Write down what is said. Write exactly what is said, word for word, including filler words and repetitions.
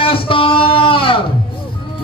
Nestor.